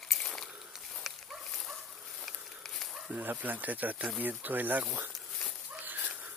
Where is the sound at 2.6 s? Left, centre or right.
Centre.